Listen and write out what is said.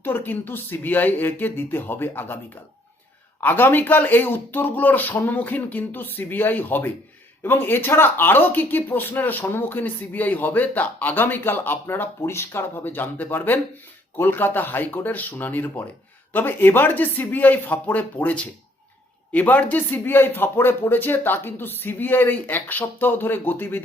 উত্তর কিন্তু সিবিআই কে দিতে হবে আগামীকাল। আগামীকাল এই উত্তরগুলোর সম্মুখীন কিন্তু সিবিআই হবে এবং এছাড়া আরও কি কি প্রশ্নের সম্মুখীন সিবিআই হবে তা আগামীকাল আপনারা পরিষ্কারভাবে জানতে পারবেন কলকাতা হাইকোর্টের শুনানির পরে। তবে এবার যে সিবিআই ফাপড়ে পড়েছে, তা কিন্তু সিবিআইয়ের এই এক সপ্তাহ ধরে গতিবিধি।